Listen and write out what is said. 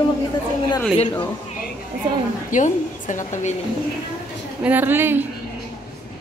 Makita si Minarli. Yun oh. Saan? Yun, sa katabi niya. Minarli.